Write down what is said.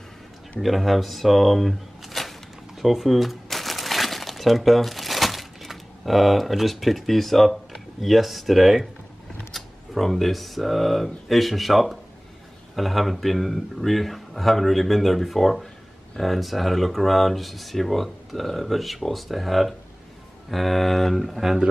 I'm gonna have some tofu, tempeh. I just picked these up yesterday from this Asian shop, and I haven't really been there before, and so I had a look around just to see what vegetables they had, and I ended